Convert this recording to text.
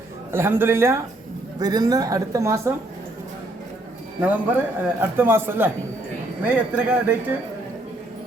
അൽഹംദുലില്ലാ, വരുന്ന അടുത്ത മാസം നവംബർ, അടുത്ത മാസം അല്ലേ, മെയ് എത്ര ഡേറ്റ്?